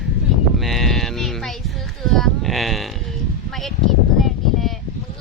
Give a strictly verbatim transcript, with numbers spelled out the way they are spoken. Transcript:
แมน แม่ไปซื้อเครื่อง เออ มาเอ็ดกินมื้อแรกนี่แหละมื้อ